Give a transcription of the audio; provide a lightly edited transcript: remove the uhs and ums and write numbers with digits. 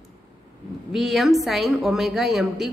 Vm sin omega mt.